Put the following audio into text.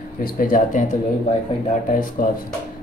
तो इस पर जाते हैं तो जो भी वाईफाई डाटा है इसको आप।